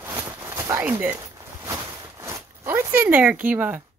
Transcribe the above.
Find it. What's in there, Kiva?